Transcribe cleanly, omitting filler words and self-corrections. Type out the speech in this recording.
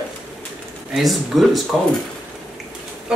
And it's good, it's cold.